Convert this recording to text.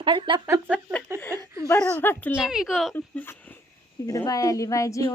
पडला माझा. बरं वाचला. इकडे बाय आली, बाय. जेवण.